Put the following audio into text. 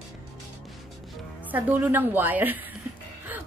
Sa dulo ng wire.